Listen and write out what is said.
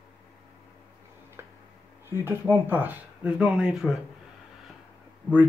See, just one pass. There's no need for